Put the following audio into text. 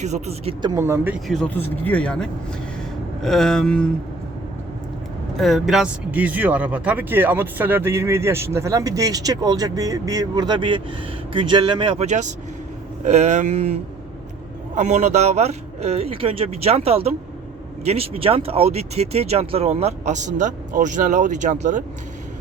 230 gittim bundan bir 230 gidiyor yani. Biraz geziyor araba. Tabii ki amortisörler de 27 yaşında falan bir değişecek olacak, bir burada bir güncelleme yapacağız. Ama ona daha var. İlk önce bir jant aldım. Geniş bir jant. Audi TT jantları onlar aslında. Orijinal Audi jantları.